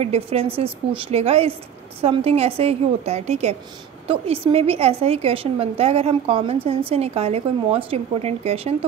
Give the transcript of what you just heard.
Differences पूछ लेगा, इस समथिंग ऐसे ही होता है, ठीक है। तो इसमें भी ऐसा ही क्वेश्चन बनता है। अगर हम कॉमन सेंस से निकालें कोई most important question तो।